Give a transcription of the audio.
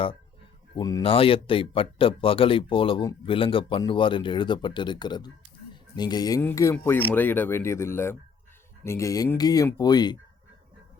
உன் நியாயத்தை பட்ட பகலை போலவும் விளங்க பண்ணுவார் என்று எழுதப்பட்டிருக்கிறது. நீங்கள் எங்கேயும் போய் முறையிட வேண்டியதில்லை. நீங்கள் எங்கேயும் போய்.